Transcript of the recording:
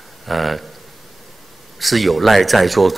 是有赖在座。